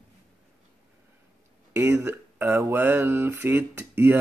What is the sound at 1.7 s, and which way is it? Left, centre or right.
Speech, right.